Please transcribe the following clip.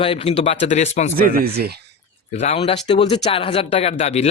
ভাই কিন্তু বাচ্চাদের রেসপন্স করে না। জি জি। রাউন্ড আসতে বলছে 4000 টাকার দাবি।